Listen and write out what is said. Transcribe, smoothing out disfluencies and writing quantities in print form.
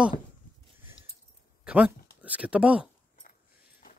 Come on, let's get the ball.